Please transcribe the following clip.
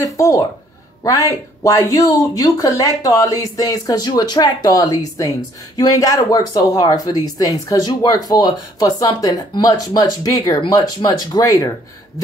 it for? Right? Why you collect all these things because you attract all these things. You ain't got to work so hard for these things because you work for something much, much bigger, much, much greater.